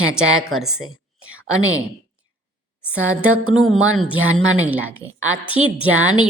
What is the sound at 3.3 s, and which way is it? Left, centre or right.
Speech, right.